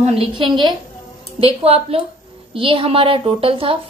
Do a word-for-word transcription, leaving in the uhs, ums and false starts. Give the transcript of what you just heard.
हम लिखेंगे। देखो आप लोग, ये हमारा टोटल था।